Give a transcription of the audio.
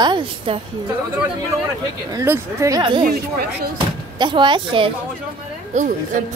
Lot of stuff here. It looks pretty good. Huge pretzels. That's what I said. Ooh.